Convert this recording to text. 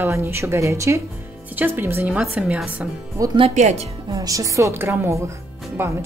Они еще горячие. Сейчас будем заниматься мясом. Вот на 5 600-граммовых баночек.